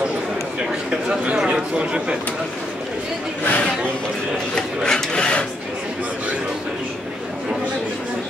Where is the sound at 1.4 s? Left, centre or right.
Centre.